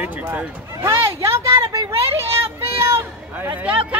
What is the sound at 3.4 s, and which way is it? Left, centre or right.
Speech, right.